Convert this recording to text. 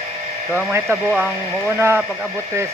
So ang mahitabo ang muuna pag-abot.